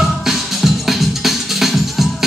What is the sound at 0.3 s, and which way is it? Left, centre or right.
Music, centre.